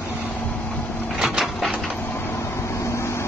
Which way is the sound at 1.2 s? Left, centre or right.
Centre.